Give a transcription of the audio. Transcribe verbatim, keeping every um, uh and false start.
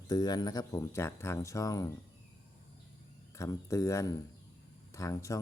เตือนนะครับผมจากทางช่อง คำเตือน ทางช่อง